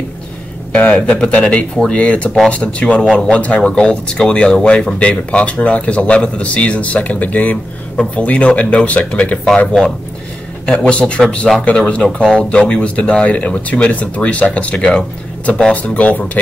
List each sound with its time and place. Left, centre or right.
0.7 s speech: left
10.6 s speech: centre
12.2 s speech: right
12.4 s speech: centre